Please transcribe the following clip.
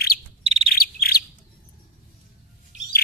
(no speech)